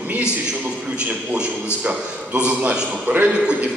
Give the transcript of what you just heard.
Комісії щодо включення площі Олеська до зазначеного переліку і.